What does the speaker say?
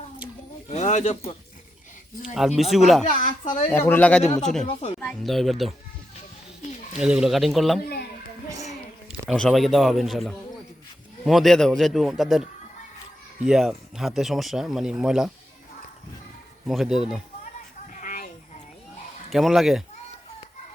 আর বিচিগুলা এখনই লাগাই দিব, বুঝছো নি? দাও এবার দাও। এগুলো কাটিং করলাম, এখন সবাইকে দেওয়া হবে ইনশাল্লাহ। মোহ দিয়ে দাও, যেহেতু তাদের ইয়া হাতে সমস্যা, মানে ময়লা, মুখে দিয়ে দাও। কেমন লাগে?